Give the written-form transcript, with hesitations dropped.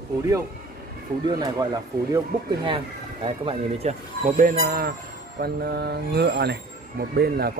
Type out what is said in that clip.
Phù điêu. Phù điêu này gọi là phù điêu Buckingham. Đấy, các bạn nhìn thấy chưa? Một bên con ngựa này, một bên là.